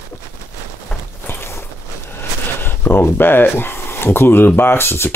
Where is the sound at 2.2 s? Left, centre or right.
Left.